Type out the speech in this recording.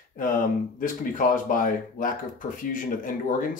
This can be caused by lack of perfusion of end organs.